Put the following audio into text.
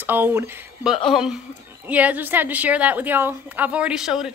Old. But yeah, I just had to share that with y'all. I've already showed it.